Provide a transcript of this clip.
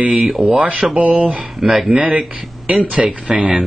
A washable magnetic intake fan.